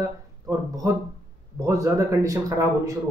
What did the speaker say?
और बहुत बहुत ज़्यादा कंडीशन ख़राब होनी शुरू।